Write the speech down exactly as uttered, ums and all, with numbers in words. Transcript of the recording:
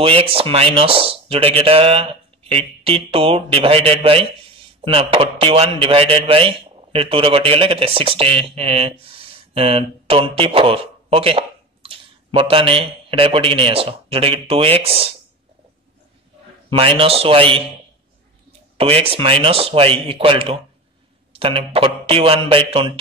Two X minus ଯେଉଁଟାକି ଏଇଟା eighty two divided by ନା forty one divided by ଟୁରେ କଟିଗଲେ କେତେ sixty twenty four okay ବର୍ତ୍ତମାନ ଏଇଟା ଏପଟିକି ନେଇ ଆସ ଯେଉଁଟାକି two x minus y two x minus y equal to ତାହେଲେ forty one by twenty.